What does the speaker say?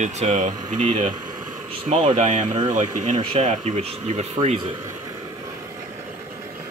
If you need a smaller diameter, like the inner shaft, you would freeze it.